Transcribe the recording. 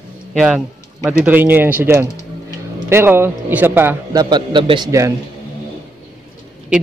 Yan, madidrain nyo yan siya dyan. Pero, isa pa, dapat the best dyan.